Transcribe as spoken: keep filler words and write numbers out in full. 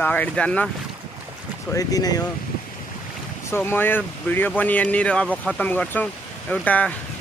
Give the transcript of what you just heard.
अगाडि जान्न। सो यति नै हो। सो म यो भिडियो पनि यहाँनिर अब खतम गर्छु। एउटा।